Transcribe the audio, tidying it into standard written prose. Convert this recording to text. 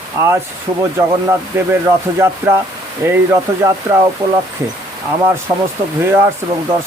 আজ শুভ জগন্নাথ দেবের রথযাত্রা। এই রথযাত্রা উপলক্ষে আমার সমস্ত ভিউয়ার্স এবং দর্শক।